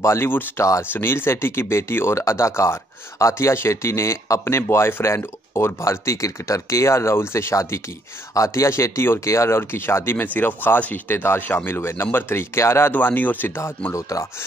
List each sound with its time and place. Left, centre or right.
0.0 s speech: left
0.9 s speech: left
12.9 s speech: left
13.9 s speech: left